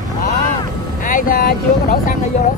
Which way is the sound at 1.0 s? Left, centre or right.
Left.